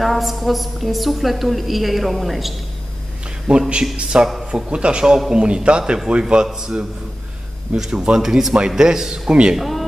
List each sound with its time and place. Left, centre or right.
0.0 s a woman's voice: centre
3.4 s a man's voice: centre
9.6 s speech: centre